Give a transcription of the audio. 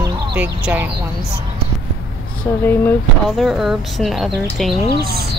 big giant ones. So they moved all their herbs and other things.